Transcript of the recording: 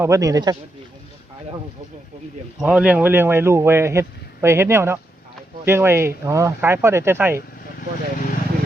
เบิดนี่ได้จัก ผมขายแล้วผมเลี้ยง อ๋อเลี้ยงไว้ลูกไว้เฮ็ดแนวเนาะ ขายพ่อ เลี้ยงไว้อ๋อขายพ่อได้แต่ใส่ ก็ได้ซื้อ